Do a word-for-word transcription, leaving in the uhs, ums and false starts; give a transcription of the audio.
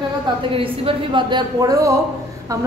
টাকা, তার থেকে রিসিভার ফি বাদ দেওয়ার পরেও আমরা।